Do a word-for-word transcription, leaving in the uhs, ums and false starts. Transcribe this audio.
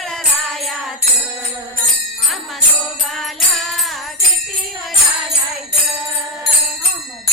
रायाचं, आम्हा दोघाला सिटीला जायचं.